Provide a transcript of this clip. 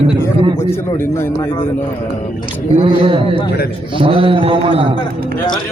ಗೊತ್ತಿಲ್ಲ ನೋಡಿ, ಇನ್ನ ಇದು ಇನ್ನ. ಇವರಿಗೆ ಮೊದಲನೇ ಬಹುಮಾನ.